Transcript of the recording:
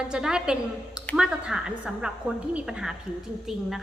มันจะได้เป็นมาตรฐานสำหรับคนที่มีปัญหาผิวจริง ๆ นะคะ